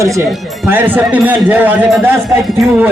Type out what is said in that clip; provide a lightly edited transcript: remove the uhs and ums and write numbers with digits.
છે. Fire safety main, જેવો આજે કદાચ કંઈક થયું હોય.